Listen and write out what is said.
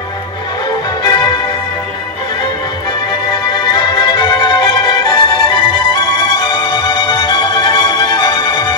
(no speech)